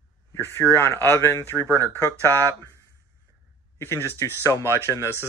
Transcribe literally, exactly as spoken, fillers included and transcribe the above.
Your Furrion oven, three burner cooktop. You can just do so much in this.